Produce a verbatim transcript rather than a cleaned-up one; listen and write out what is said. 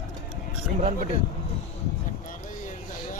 Imran Patel.